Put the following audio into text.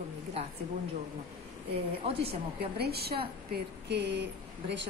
Grazie, buongiorno. Oggi siamo qui a Brescia perché Brescia